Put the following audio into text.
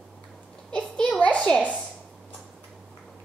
It's delicious.